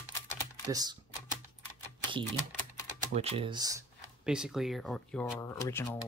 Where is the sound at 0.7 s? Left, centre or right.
Centre.